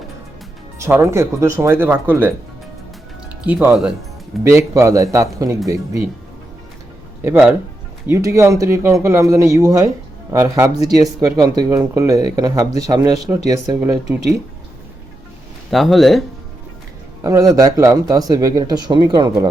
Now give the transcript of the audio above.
সরণকে ক্ষুদ্র সময় দিয়ে ভাগ করলে কি পাওয়া যায়? বেগ পাওয়া যায়, তাৎক্ষণিক বেগ ভি। এবার ইউটিকে অন্তরীকরণ করলে আমরা জানি ইউ হয়, আর হাফ জি টি স্কোয়ারকে অন্তরীকরণ করলে এখানে হাফ জি সামনে আসলো, টি স্কোয়ার করলে টু টি। তাহলে আমরা যা দেখলাম তা হচ্ছে বেগের একটা সমীকরণ পেলাম।